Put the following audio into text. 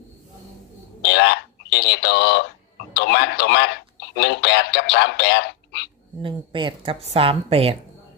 นี่ละที่นี่ตัวมัก 18 กับ 38 18 กับ 38